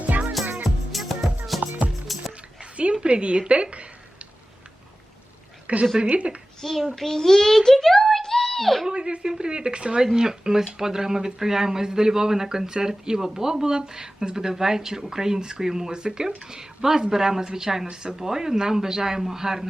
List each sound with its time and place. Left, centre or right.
0.0 s music: right
0.9 s music: centre
3.1 s a sound: right
6.0 s a woman's voice: right
6.6 s a child's voice: centre
8.9 s a woman's voice: right
10.2 s speech: centre